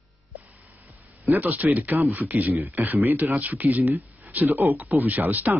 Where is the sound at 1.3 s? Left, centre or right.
Right.